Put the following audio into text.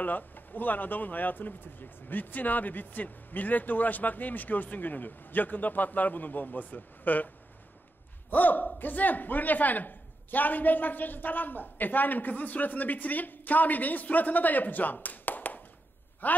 Lan. Ulan adamın hayatını bitireceksin. Bitsin abi bitsin. Milletle uğraşmak neymiş görsün gününü. Yakında patlar bunun bombası. Hop kızım. Buyurun efendim. Kamil Bey makyajı tamam mı? Efendim kızın suratını bitireyim. Kamil Bey'in suratını da yapacağım.